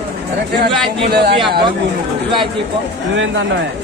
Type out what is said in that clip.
25 తీపో. నువ్వేందన్నా?